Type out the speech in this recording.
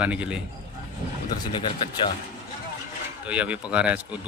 पकाने के लिए, उधर से लेकर कच्चा। तो ये अभी पका रहा है इसको।